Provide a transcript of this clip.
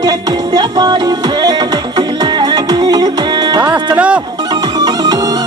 के टिंडे बारी फेर खिलेगी रे। डांस चलो।